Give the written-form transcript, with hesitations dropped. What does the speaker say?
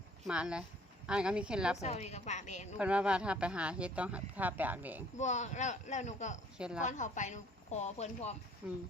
หมานเลยอันก็มีเคล็ดลับ เช้านี่ก็ปากแดง เพิ่นว่าถ้าไปหาเฮ็ดต้องทาปากแดง บัวแล้วหนูก็ เคล็ดลับ ก่อนเข้าไปหนูขอเพิ่นพร้อม อืม